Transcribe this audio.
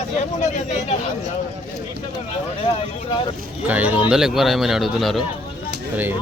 ఒక 500 ఎక్కువ రాయమని అడుగుతున్నారు. మరి.